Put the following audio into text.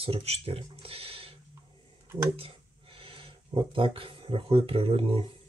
44. От так рахує природній.